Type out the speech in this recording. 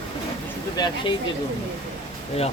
শুধু ব্যবসায়ীদের জন্য।